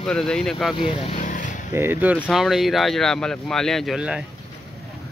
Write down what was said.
رضائی نے کافی ہے۔ تے ادھر سامنے ہی راہ جڑا ملک مالیاں جلنا ہے۔